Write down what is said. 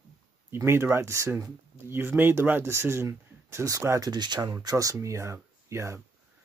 You've made the right decision. You've made the right decision to subscribe to this channel. Trust me, you have. You have.